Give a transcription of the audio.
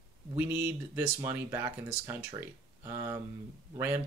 We need this money back in this country. Rand